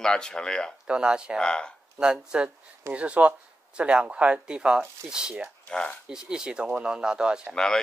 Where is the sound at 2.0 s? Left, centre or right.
Centre.